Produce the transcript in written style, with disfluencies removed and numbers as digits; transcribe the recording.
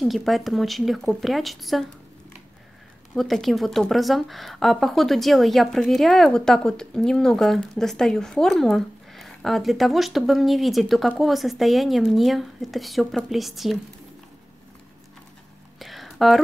Поэтому очень легко прячутся. Вот таким вот образом. По ходу дела я проверяю, вот так вот немного достаю форму, для того, чтобы мне видеть, до какого состояния мне это все проплести.